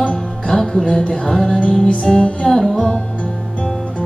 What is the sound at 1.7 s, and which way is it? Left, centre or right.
Music, left.